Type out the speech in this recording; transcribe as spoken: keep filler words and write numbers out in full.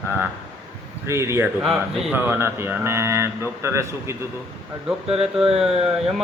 હા, ફ્રી રહ્યા ટૂંકમાં? હા, free. દુખાવા નથી. અને ડૉક્ટરે શું કીધું હતું? ડૉક્ટરે તો એમ.